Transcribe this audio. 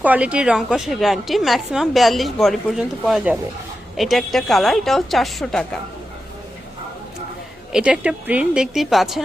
কোয়ালিটির রং কষের guarantee, maximum 42 body পর্যন্ত পাওয়া যাবে। এটা একটা কালার, এটাও 400 টাকা। এটা একটা প্রিন্ট দেখতেই পাচ্ছেন।